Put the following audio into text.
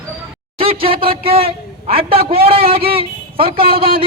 ಕೃಷಿ ಕ್ಷೇತ್ರಕ್ಕೆ ಅಡ್ಡ ಗೋಡೆಯಾಗಿ ಸರ್ಕಾರದ.